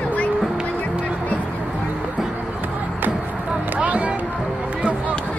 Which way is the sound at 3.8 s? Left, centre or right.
Right.